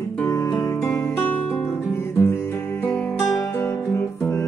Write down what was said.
Pieghi, d'ogni lingua.